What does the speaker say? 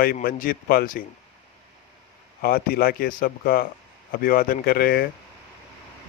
भाई मंजीत पाल सिंह हाथ हिला के सबका अभिवादन कर रहे हैं।